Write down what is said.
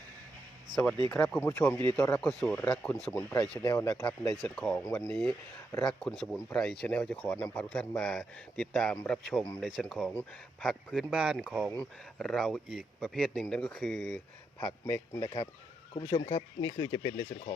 สวัสดีครับคุณผู้ชมยินดีต้อนรับเข้าสู่รักคุณสมุนไพร Channel นะครับในส่วนของวันนี้รักคุณสมุนไพร Channel จะขอนำพาทุกท่านมาติดตามรับชมในส่วนของผักพื้นบ้านของเราอีกประเภทหนึ่งนั่นก็คือผักเม็กนะครับคุณผู้ชมครับนี่คือจะเป็นในส่วนของ